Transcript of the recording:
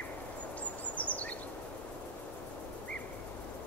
(no speech)